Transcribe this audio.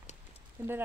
ഇതിന്റെ.